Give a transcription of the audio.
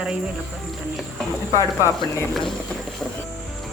இப்போ அடுப்பு ஆஃப் பண்ணிடலாம்.